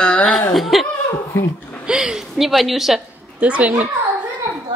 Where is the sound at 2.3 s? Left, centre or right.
Centre.